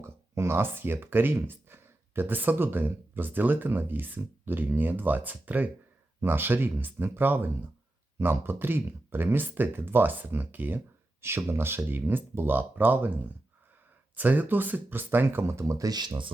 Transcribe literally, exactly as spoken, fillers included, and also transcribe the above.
У нас є така рівність. п'ятдесят один розділити на вісім дорівнює двадцять три. Наша рівність неправильна. Нам потрібно перемістити два сірники, щоб наша рівність була правильною. Це є досить простенька математична